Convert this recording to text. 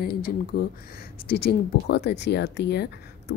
जिनको स्टिचिंग बहुत अच्छी आती है, तो।